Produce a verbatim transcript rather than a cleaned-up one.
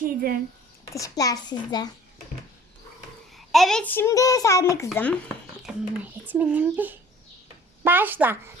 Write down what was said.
İyiydin. Teşekkürler sizde. Evet, şimdi sen de kızım. Tamam öğretmenim. Başla.